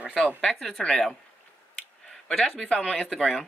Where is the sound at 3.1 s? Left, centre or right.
Centre.